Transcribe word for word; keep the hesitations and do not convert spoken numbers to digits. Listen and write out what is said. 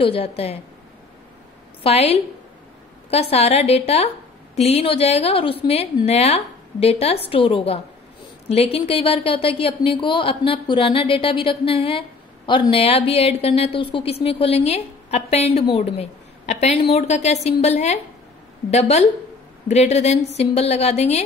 हो जाता है। फाइल का सारा डेटा क्लीन हो जाएगा और उसमें नया डेटा स्टोर होगा। लेकिन कई बार क्या होता है कि अपने को अपना पुराना डेटा भी रखना है और नया भी ऐड करना है, तो उसको किस में खोलेंगे? अपेंड मोड में। अपेंड मोड का क्या सिंबल है? Double greater than symbol लगा देंगे।